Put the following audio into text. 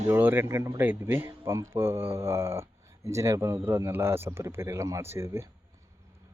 7:30 8 ಗಂಟೆ ಮಟ್ಟ ಇದ್ವಿ. ಪಂಪ್ ಇಂಜಿನಿಯರ್ ಬಂದಿದ್ದರು, ಅದನ್ನೆಲ್ಲ ಸ್ವಲ್ಪ ರಿಪೇರಿ ಎಲ್ಲ ಮಾಡಿಸಿದ್ವಿ.